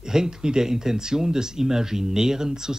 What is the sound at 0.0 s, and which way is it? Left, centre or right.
Speech, centre.